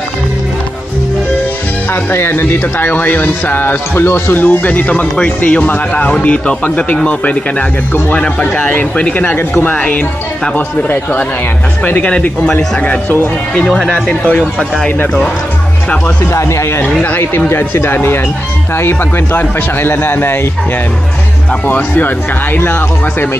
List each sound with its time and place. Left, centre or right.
2.1 s speech: left
12.1 s speech: left
13.8 s speech: left
16.3 s speech: left
17.5 s a man's voice: left
21.6 s a man's voice: left